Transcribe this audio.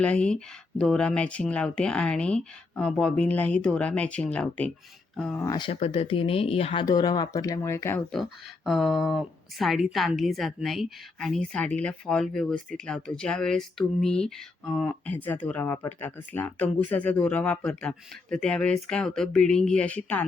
लाही दोरा मॅचिंग लावते आणि बॉबिनलाही दोरा मॅचिंग लावते. अशा पद्धतीने हा दोरा वापरल्यामुळे काय होतं, साडी ताणली जात नाही आणि साडीला फॉल व्यवस्थित लावतो. ज्यावेळेस तुम्ही ह्याचा दोरा वापरता, कसला तंगुसाचा दोरा वापरता, तर त्यावेळेस काय होतं, बिडिंग ही अशी ताण.